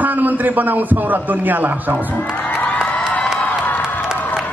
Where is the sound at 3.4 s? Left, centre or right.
Left.